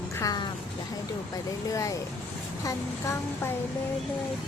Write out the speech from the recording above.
ข้ามเดี๋ยวให้ดูไปเรื่อยๆพันกล้องไปเรื่อยๆ